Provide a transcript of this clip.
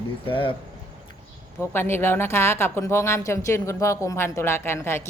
ดีครับ พบกันอีกแล้วนะคะ กับคุณพ่องามชมชื่น คุณพ่อกุมพันตุลาการค่ะ